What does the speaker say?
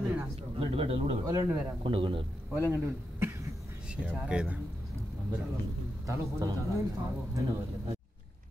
ಕೊಂಡು ಕೊಂಡು.